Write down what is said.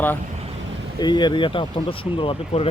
এই এরিয়াটা অত্যন্ত সুন্দরভাবে করে।